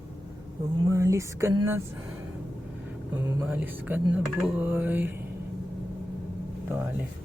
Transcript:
Umalis ka na. Umalis ka na, boy. Ito, alis.